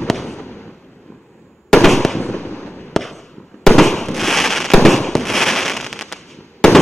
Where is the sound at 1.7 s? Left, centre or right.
Centre; by 2.8 s left.